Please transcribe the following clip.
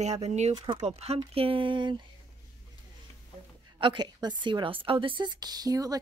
They have a new purple pumpkin. Okay, let's see what else. Oh, this is cute. Look,